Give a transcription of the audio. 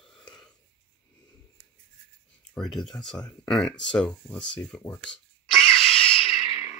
Already did that side. All right, so let's see if it works.